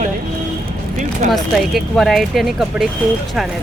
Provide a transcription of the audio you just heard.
मस्त एक एक व्हरायटी आणि कपडे खूप छान आहेत.